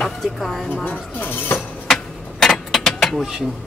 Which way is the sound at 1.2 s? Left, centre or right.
Left.